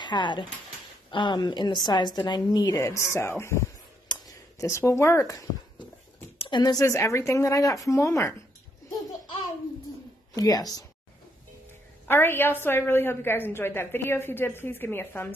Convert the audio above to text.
Had in the size that I needed, so this will work. And this is everything that I got from Walmart. Yes. All right, y'all, so I really hope you guys enjoyed that video. If you did, please give me a thumbs